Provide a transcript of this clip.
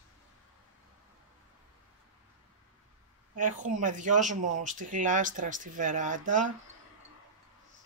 Έχουμε δυόσμο στη γλάστρα στη βεράντα.